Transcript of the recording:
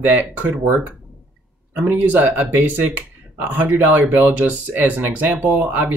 that could work. I'm going to use a basic $100 bill just as an example.